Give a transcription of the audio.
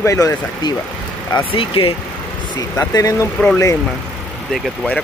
Y lo desactiva. Así que si estás teniendo un problema de que tu aire